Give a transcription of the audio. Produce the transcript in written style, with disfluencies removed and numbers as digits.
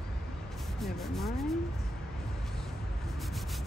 Never mind.